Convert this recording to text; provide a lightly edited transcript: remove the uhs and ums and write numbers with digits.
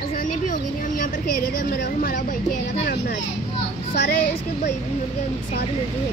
आसानी भी हो गई थी। हम यहाँ पर खेल रहे थे, हमारा भाई खेल रहा था ना मैच, सारे इसके भाई मिलकर साथ मिलकर।